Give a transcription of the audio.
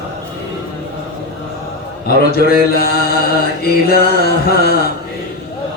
আরো জোরে লা ইলাহা।